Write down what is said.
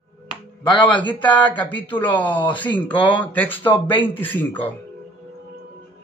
Bhagavad Gita, capítulo 5, texto 25.